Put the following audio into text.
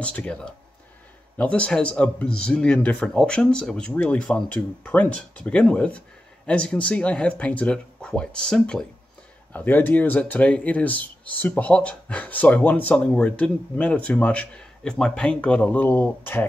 Together. Now this has a bazillion different options. It was really fun to print to begin with. As you can see, I have painted it quite simply. The idea is that today it is super hot, so I wanted something where it didn't matter too much if my paint got a little tacky.